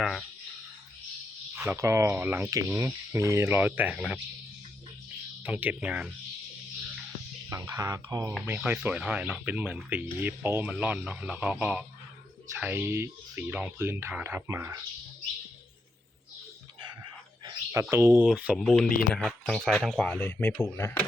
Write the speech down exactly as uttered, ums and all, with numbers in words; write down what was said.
แล้วก็หลังเก๋งมีรอยแตกนะครับ ต้องเก็บงาน หลังคาก็ไม่ค่อยสวยเท่าไหร่เนาะเป็นเหมือนสีโป๊มันร่อนเนาะแล้วก็ก็ใช้สีรองพื้นทาทับมา ประตูสมบูรณ์ดีนะครับ ทั้งซ้ายทั้งขวาเลยไม่ผุนะ